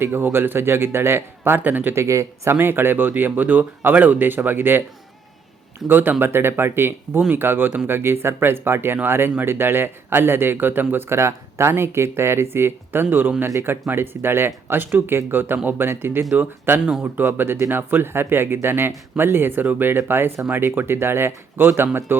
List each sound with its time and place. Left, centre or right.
0.0 s speech: right
2.0 s speech: right
5.9 s speech: right
11.1 s speech: right
16.8 s speech: centre
17.2 s speech: right